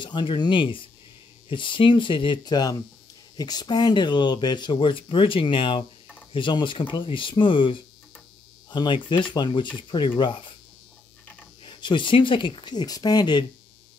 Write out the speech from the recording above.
Underneath, it seems that it expanded a little bit, so where it's bridging now is almost completely smooth, unlike this one, which is pretty rough. So it seems like it expanded.